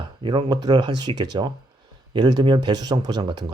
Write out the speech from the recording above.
이런 것들을 할 수 있겠죠. 예를 들면 배수성 포장 같은 거.